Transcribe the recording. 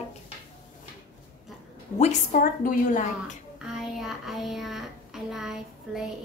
Which sport do you like? I like playing.